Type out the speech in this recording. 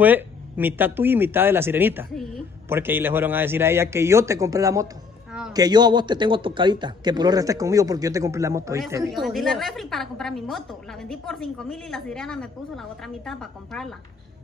Fue mitad tuya y mitad de la sirenita. Sí. Porque ahí le fueron a decir a ella que yo te compré la moto. Ah. Que yo a vos te tengo tocadita, que por eso estés conmigo porque yo te compré la moto. ¿Viste? Por eso, yo vendí la refri para comprar mi moto. La vendí por 5,000 y la sirena me puso la otra mitad para comprarla.